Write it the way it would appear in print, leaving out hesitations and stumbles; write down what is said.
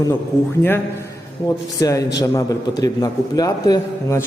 Воно кухня. От вся інша мебель потрібна купляти. Значить,